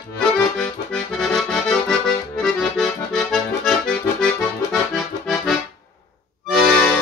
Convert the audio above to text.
(no speech)